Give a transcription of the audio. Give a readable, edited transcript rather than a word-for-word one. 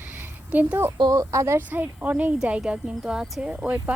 কিন্তু ও other side অনেক জায়গা কিন্তু আছে ওই পার।